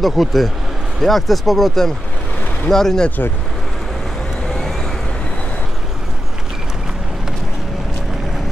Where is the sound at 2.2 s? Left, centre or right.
Left.